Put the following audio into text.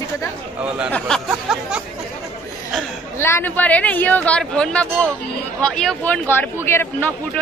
अब लानुपर्छ। लानु पर्यो होइन, यो घर फोनमा यो फोन घर पुगेर नफुटो।